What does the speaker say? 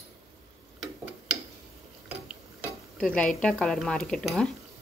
இது லைட்டாக கலர் மாறிக்கட்டுங்க.